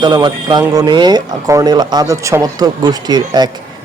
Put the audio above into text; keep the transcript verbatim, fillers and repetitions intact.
বিদ্যালয় মাঠ প্রাঙ্গণে কর্নেল আজাদ সমর্থক গোষ্ঠীর এক।